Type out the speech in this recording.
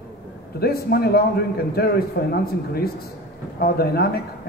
Today's money laundering and terrorist financing risks are dynamic.